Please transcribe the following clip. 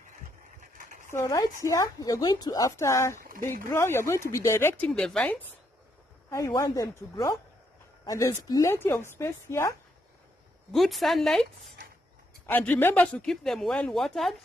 So right here, you're going to, after they grow, you're going to be directing the vines how you want them to grow. And there's plenty of space here, good sunlight, and remember to keep them well watered.